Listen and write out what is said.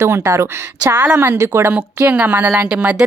ఉంటారు. చాలామంది కూడా ముఖ్యంగా మనలాంటి మధ్య